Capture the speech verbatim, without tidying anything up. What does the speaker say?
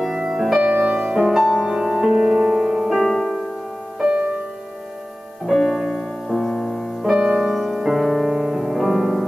(no speech)